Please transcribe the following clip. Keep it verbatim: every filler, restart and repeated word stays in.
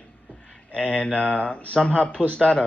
And uh, somehow puts that up.